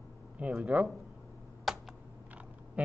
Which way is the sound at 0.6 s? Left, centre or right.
Centre.